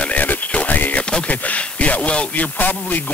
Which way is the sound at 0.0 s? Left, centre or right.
Left.